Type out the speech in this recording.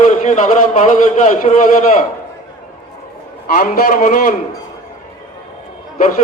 वर्षी नागनाथ महाराजांच्या आशीर्वादानं आमदार म्हणून दर्शन.